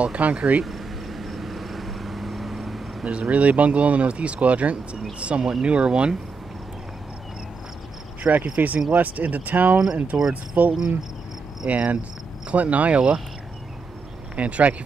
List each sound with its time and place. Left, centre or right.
0.0 s speech: right
0.7 s vehicle: centre
3.1 s speech: right
8.2 s speech: right
14.3 s speech: right